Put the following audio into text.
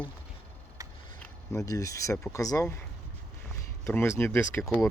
Надіюсь, все показав. Тормозні диски, колодки.